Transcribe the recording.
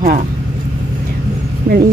ค่ะ มันอี